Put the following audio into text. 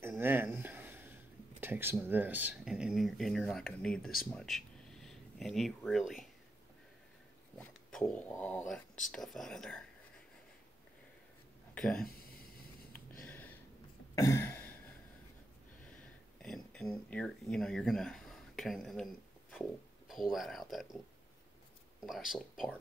And then take some of this, and you're not going to need this much. And you really want to pull all that stuff out of there. Okay. And you're gonna kind of, and then pull that out, that last little part.